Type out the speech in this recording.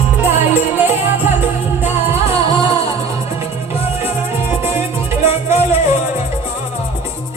गाईले अभंगा. रंगलो.